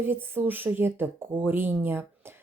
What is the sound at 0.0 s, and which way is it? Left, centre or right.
A woman's voice, right.